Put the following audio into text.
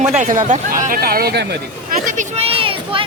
मध्ये जायचं ना आता? आता काळोख आहे मध्ये. आता बीच में.